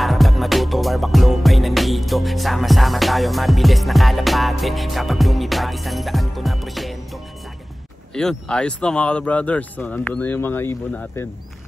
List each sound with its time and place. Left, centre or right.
0.0 s music: centre
8.1 s speech: centre